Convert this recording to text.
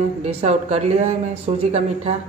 Dish out कर लिया है मैं सूजी का मीठा।